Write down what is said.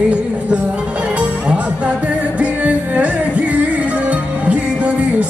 Νύχτα, αχ, τι έγινε, γειτονίσσα.